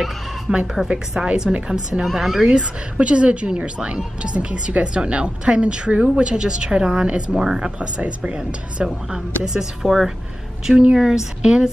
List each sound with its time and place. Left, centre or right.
0.5 s speech: right
2.4 s speech: right
6.1 s speech: right
8.0 s speech: right
9.8 s a woman's voice: centre
10.7 s speech: right
11.0 s speech: centre
11.4 s speech: right